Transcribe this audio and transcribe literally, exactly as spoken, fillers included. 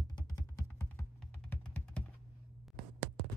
(no speech)